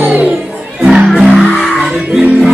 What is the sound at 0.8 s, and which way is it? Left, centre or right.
Music, right.